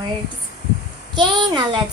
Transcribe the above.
Okay, now let's